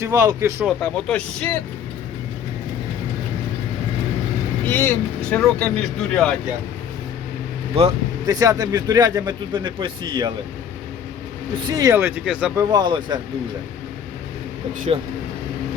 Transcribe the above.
Сівалки що там? Ото щит і широке міждуряддя. Бо десяте міждуряддя ми тут би не посіяли. Сіяли, тільки забивалося дуже. Так що.